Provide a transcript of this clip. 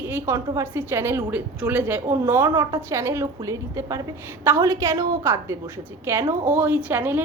এই controversy channel উড়ে চলে যায়, ও 9টা চ্যানেলও খুলে নিতে পারবে। তাহলে কেন ও কাঁদতে বসেছে? কেন ও এই চ্যানেলের